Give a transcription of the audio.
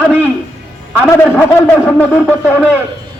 দাবি, আমাদের সকল বৈষম্য দূর করতে হবে।